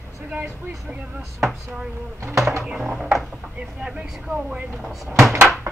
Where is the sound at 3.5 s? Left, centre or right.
Centre.